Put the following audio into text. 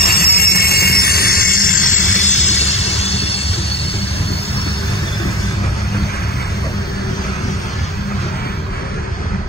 (no speech)